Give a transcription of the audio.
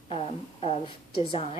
of design.